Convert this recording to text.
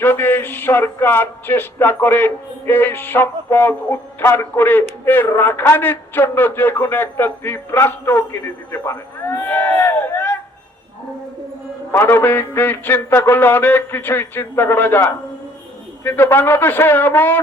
যদি এই সরকার চেষ্টা করে এই সম্পদ উদ্ধার করে এ রাখানের জন্য যে কোনো একটা দ্বীপ রাষ্ট্র কিনে দিতে পারে। মানবিক দিক চিন্তা করলে অনেক কিছুই চিন্তা করা যায়, কিন্তু বাংলাদেশে এমন।